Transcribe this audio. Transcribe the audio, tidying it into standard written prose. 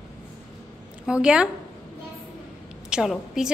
हो गया? चलो पीछे।